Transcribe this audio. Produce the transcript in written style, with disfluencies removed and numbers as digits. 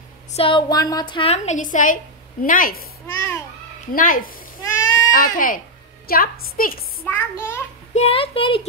So one more time, now you say knife. Knife. Knife. Okay. Chopsticks. Yes, very.